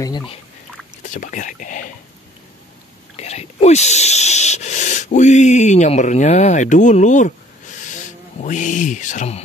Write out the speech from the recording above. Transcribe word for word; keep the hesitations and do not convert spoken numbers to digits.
Kayaknya nih. Kita coba gerek. Gerek. Wih. Wih, nyambernya edun lur. Wih, serem.